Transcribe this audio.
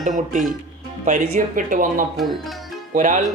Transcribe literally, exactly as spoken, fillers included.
കണ്ടുമുട്ടി പരിചയപ്പെട്ടു വന്നപ്പോൾ ഒരാൾ.